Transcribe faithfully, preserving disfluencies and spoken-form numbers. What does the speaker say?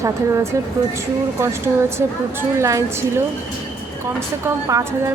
সাথে রয়েছে। প্রচুর কষ্ট হয়েছে, প্রচুর লাইন ছিল, কমসে কম পাঁচ হাজার।